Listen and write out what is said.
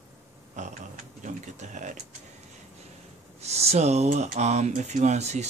You don't get the head. So, if you want to see